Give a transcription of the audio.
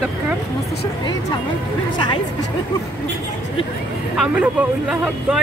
ده بكام؟ 15 إيه؟ انت عملت مش عايزه. عماله بقول لها.